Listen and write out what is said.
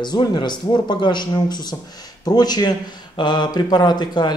Зольный раствор, погашенный уксусом, прочие препараты калия.